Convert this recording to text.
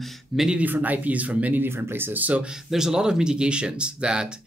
many different IPs from many different places. So there's a lot of mitigations that